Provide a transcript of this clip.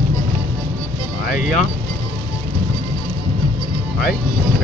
Aia. Ai.